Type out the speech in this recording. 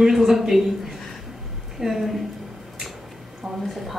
물 도장 깨기. 어느새 다.